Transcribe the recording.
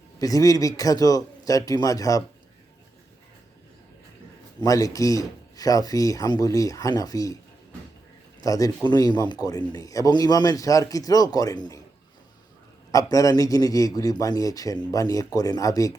পৃথিবীর বিখ্যাত চারটি মাযহাব মালিকি, শাফি, হাম্বলি, হানাফি, তাদের কোনো ইমাম করেননি এবং ইমামের সারকিত্রও করেননি। আপনারা নিজে নিজে এগুলি বানিয়েছেন, বানিয়ে করেন আবেগ।